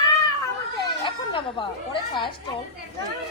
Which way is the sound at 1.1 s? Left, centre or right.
Centre.